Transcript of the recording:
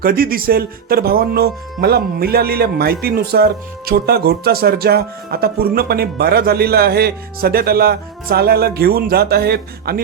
कधी दिसेल? तर भावांनो, मला मिळालेल्या माहितीनुसार छोटा घोटचा सर्जा आता पूर्णपणे बरा झालेला आहे. सध्या त्याला चालायला घेऊन जात आहेत आणि.